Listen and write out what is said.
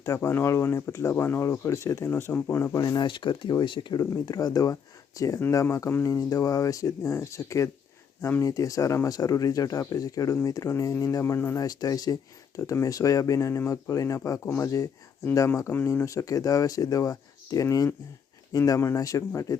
પાનવાળું અને પતલા પાનવાળું ખડ છે તેનો સંપૂર્ણપણે નાશ કરતી હોય છે. ખેડૂત મિત્રો, આ દવા જે અંદામા કંપનીની દવા આવે છે સખેદ નામની, તે સારામાં સારું રિઝલ્ટ આપે છે. ખેડૂત મિત્રોને નિંદામણનો નાશ થાય છે. તો તમે સોયાબીન અને મગફળીના પાકોમાં જે અંદામા કંપનીનું સખેદ આવે છે દવા, તે નિંદામણ નાશક માટે.